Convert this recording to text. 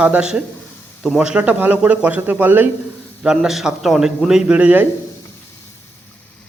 স্বাদ আসে। তো মশলাটা ভালো করে কষাতে পারলেই রান্নার স্বাদটা অনেক গুণেই বেড়ে যায়।